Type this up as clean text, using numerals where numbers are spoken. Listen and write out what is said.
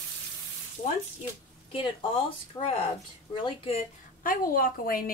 Once you get it all scrubbed really good, I will walk away.